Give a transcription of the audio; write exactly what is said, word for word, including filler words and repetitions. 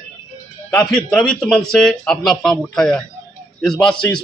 काफ़ी द्रवित मन से अपना फॉर्म उठाया है। इस बात से इस।